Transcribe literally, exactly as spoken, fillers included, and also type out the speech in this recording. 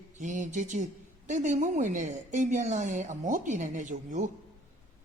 ယဉ်ယဉ်ကျေးကျေးသိမ်သိမ်မွေ့မွေ့နဲ့အိမ်ပြန်လာရင်အမောပြေနိုင်တဲ့ရုပ်မျိုး။